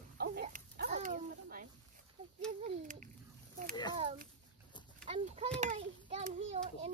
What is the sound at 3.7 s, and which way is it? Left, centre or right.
Speech, centre.